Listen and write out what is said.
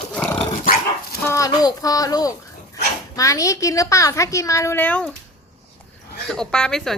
พ่อลูกพ่อลูก มานี่กินหรือเปล่า ถ้ากินมาเร็วๆโอป้าไม่สน